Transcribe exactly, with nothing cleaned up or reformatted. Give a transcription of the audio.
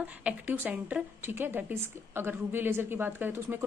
active centre, ठीक है। That is अगर रूबी लेजर की बात करें तो उसमें।